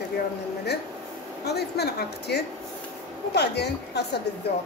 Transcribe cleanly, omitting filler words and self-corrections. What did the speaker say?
كبيرة من الملح، أضيف ملعقتين وبعدين حسب الذوق.